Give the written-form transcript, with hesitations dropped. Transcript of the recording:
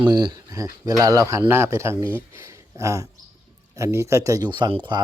มือนะฮะเวลาเราหันหน้าไปทางนี้ อันนี้ก็จะอยู่ฝั่งขวา